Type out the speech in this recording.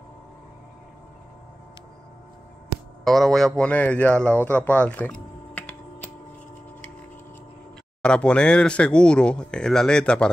Ahora voy a poner ya la otra parte. Para poner el seguro en la aleta para